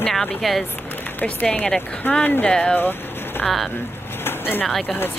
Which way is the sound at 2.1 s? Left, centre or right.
Left.